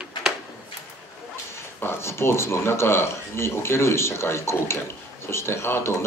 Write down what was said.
スポーツの中における社会貢献、そしてアートの